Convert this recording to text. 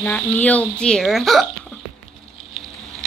Not mule deer.